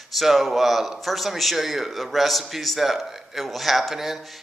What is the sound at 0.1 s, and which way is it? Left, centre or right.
Speech, centre.